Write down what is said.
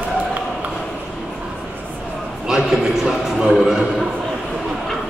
Liking the clap from over there.